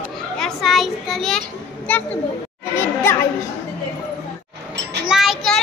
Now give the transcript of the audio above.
या साईज तले जास्त तले डाळी. लाईक.